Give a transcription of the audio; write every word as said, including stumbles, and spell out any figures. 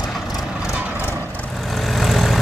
(no speech)